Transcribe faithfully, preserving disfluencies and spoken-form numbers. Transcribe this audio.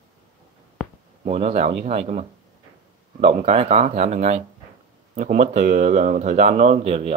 Mồi nó dẻo như thế này cơ mà. Động cái cá thì ăn được ngay. Nó không mất thời, thời gian nó rỉa rỉa.